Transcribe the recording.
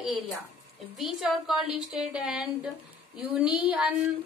Area, which are called state and union.